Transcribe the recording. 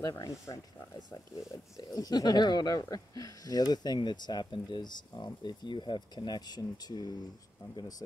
Delivering French fries like you would do or whatever. The other thing that's happened is if you have connection to, I'm going to say,